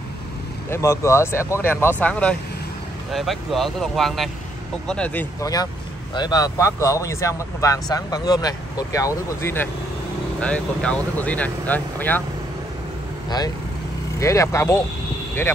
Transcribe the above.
Đấy, mở cửa sẽ có cái đèn báo sáng ở đây. Đấy, vách cửa rất đồng hoàng này, không vấn đề gì các bác nhá. Đấy, và khóa cửa các bác nhìn xem vẫn vàng sáng vàng ươm này, cột kèo thứ cột zin này. Đấy, cột kèo thứ cột zin này, đây các bác nhá. Đấy, ghế đẹp cả bộ, ghế đẹp.